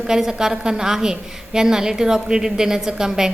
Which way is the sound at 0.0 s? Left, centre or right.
Centre.